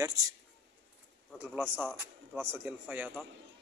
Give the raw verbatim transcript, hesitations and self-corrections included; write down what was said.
هاد البلاصة البلاصة ديال الفياضه.